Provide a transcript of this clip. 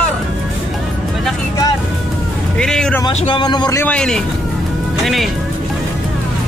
Banyak ikan. Ini udah masuk kamar nomor 5 ini. Ini.